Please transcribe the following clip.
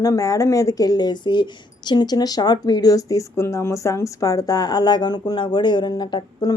మేడ మీదకి వెళ్ళేసి చిన్న చిన్న షార్ట్ వీడియోస్ తీసుకుందాము, సాంగ్స్ పాడతా అలాగ అనుకున్నా కూడా ఎవరన్నా టక్కున.